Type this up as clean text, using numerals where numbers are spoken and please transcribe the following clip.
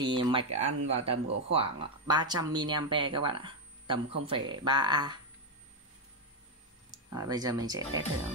Thì mạch ăn vào tầm có khoảng 300 mA các bạn ạ, tầm 0,3A. Bây giờ mình sẽ test thử.